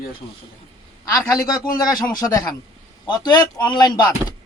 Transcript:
আর খালি কয় কোন জায়গায় সমস্যা দেখান। অতএব অনলাইন বাদ।